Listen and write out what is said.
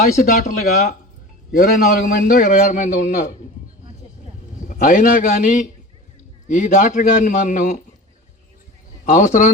ఆయుష్ డాక్టర్లుగా 24 మందో 26 మంది ఉన్నారు. అయినా కానీ ఈ డాక్టర్ గారిని మనం అవసరానికి.